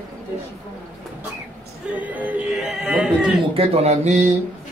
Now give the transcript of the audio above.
Notre petit mouquette, on a mis.